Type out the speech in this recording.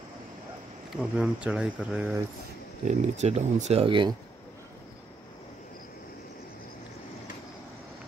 अभी हम चढ़ाई कर रहे हैं, ये नीचे डाउन से आ गए हैं।